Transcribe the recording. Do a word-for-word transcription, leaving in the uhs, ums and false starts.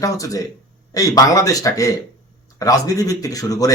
হচ্ছে যে এই বাংলাদেশটাকে রাজনীতিবিদ থেকে শুরু করে।